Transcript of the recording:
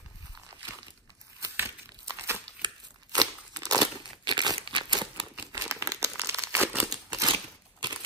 (no speech)